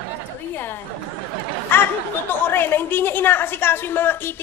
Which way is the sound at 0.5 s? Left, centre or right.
Left.